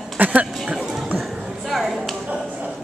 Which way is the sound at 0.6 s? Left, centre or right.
Centre.